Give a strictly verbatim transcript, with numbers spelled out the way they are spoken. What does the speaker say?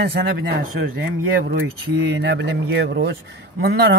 Mən sənə bir dənə söz deyim, Euro iki, nə bilim Euro üç, bunlar.